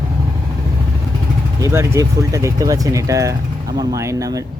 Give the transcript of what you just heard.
এবার যে ফুলটা দেখতে পাচ্ছেন এটা আমার মায়ের নামের।